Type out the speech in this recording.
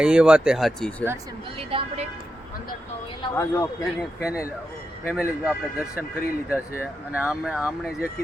એ વાત સાચી છે. દર્શન કરી લીધા આપણે. અંદર તો એલા. હા, જો ફેમિલી, જો આપણે દર્શન કરી લીધા છે અને આમણે જે.